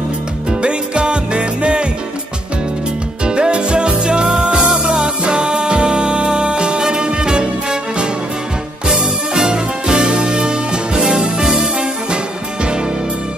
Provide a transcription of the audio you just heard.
Vem cá, neném, deixa eu te abraçar.